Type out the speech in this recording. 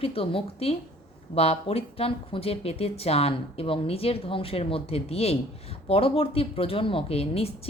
মুক্তি বা পরিত্রাণ খুঁজে পেতে চান এবং নিজের ধ্বংসের মধ্যে দিয়েই পরবর্তী প্রজন্মকে।